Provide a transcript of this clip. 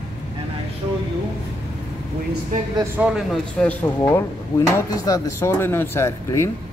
And I show you, we inspect the solenoids first of all. We notice that the solenoids are clean.